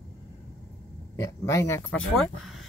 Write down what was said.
Ja, bijna kwart voor.